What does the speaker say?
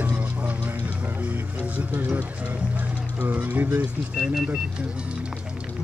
Weil, wie Super sagt, Liebe ist nicht einander gucken, sondern.